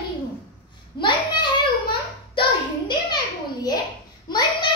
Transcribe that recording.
हूँ। मन में है उमंग तो हिंदी में बोलिए, मन में।